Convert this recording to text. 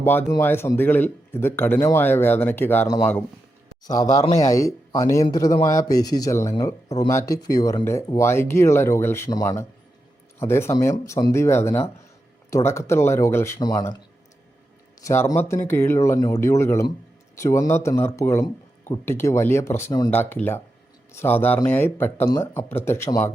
രോഗബാധിതമായ സന്ധികളിൽ ഇത് കഠിനമായ വേദനയ്ക്ക് കാരണമാകും. സാധാരണയായി അനിയന്ത്രിതമായ പേശീചലനങ്ങൾ റുമാറ്റിക് ഫീവറിൻ്റെ വൈകിയുള്ള രോഗലക്ഷണമാണ്. അതേസമയം സന്ധിവേദന തുടക്കത്തിലുള്ള രോഗലക്ഷണമാണ്. ചർമ്മത്തിന് കീഴിലുള്ള നോഡ്യൂളുകളും ചുവന്ന തിണർപ്പുകളും കുട്ടിക്ക് വലിയ പ്രശ്നമുണ്ടാക്കില്ല. സാധാരണയായി പെട്ടെന്ന് അപ്രത്യക്ഷമാകും.